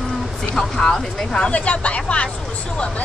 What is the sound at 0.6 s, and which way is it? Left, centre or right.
Speech, centre.